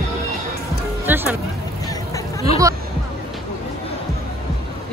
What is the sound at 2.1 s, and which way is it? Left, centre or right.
Hubbub, left.